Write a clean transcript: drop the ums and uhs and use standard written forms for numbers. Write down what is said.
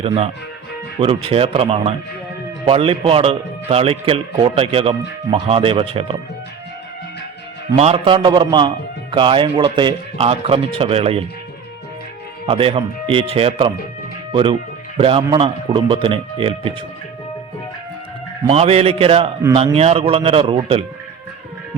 വരുന്ന ഒരു ക്ഷേത്രമാണ് പള്ളിപ്പാട് തളിക്കൽ കോട്ടയ്ക്കകം മഹാദേവ ക്ഷേത്രം. മാർത്താണ്ഡവർമ്മ കായംകുളത്തെ ആക്രമിച്ച വേളയിൽ അദ്ദേഹം ഈ ക്ഷേത്രം ഒരു ബ്രാഹ്മണ കുടുംബത്തിന് ഏൽപ്പിച്ചു. മാവേലിക്കര നങ്ങ്യാർകുളങ്ങര റൂട്ടിൽ.